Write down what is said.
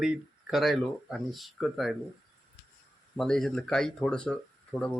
करायलो आणि शिकत राहिलो. मला याच्यातलं काही थोडंसं थोडं.